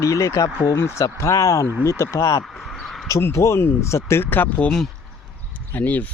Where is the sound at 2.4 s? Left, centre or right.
Centre.